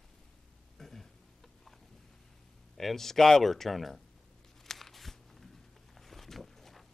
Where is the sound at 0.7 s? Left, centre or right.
Centre.